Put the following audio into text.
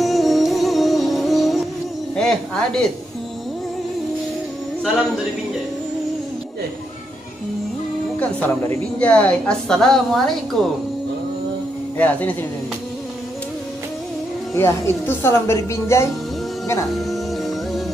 Eh, Adit. Salam dari Binjai. Bukan salam dari Binjai. Assalamualaikum. Oh. Ya, sini, sini, sini. Iya, itu salam dari Binjai. Kena.